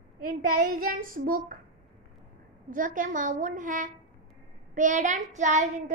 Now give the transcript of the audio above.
Intelligence book जो कि माउन है। Parent child.